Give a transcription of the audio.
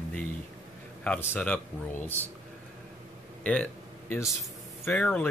The how to set up rules. It is fairly